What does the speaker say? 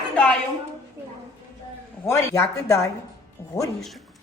Кидаю. Я кидаю горішок.